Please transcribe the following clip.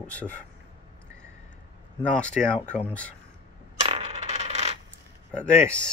Sorts of nasty outcomes. But this